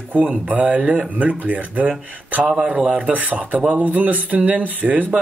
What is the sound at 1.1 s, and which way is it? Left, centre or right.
Speech, right.